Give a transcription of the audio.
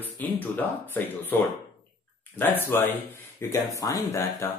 into the cytosol. That's why you can find that